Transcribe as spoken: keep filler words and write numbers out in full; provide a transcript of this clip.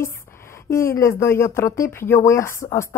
Y les doy otro tip, yo voy a estar.